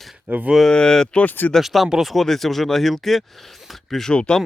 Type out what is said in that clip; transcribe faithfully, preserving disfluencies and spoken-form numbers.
В точці, де штамб розходиться вже на гілки, пішов, там.